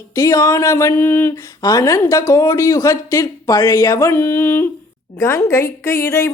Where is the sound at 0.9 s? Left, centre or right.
Left.